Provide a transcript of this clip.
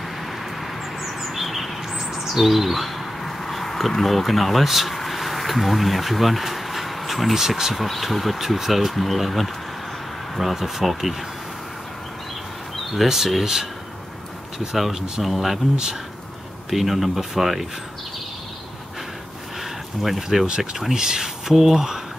Oh, good morning, Alice. Good morning, everyone. 26th of October 2011. Rather foggy. This is 2011's Beano number 5. I'm waiting for the 0624.